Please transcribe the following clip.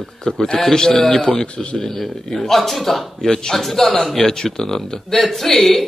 Какой-то Кришна, не помню, к сожалению, и Ачютананда.